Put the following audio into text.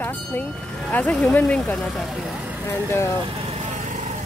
Task नहीं, as a human being करना चाहती हूँ। एंड।